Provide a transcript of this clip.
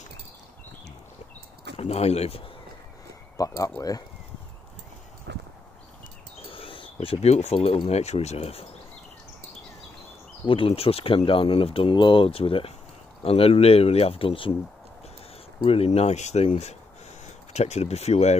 And I live back that way. It's a beautiful little nature reserve. Woodland Trust came down and have done loads with it. And they really, really have done some really nice things. Protected a few areas.